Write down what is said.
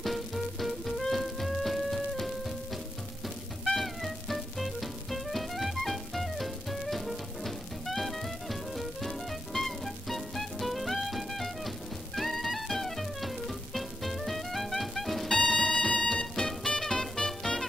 (no speech)